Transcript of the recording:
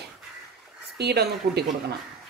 സ്പീഡൊന്ന് കൂട്ടി കൊടുക്കണം.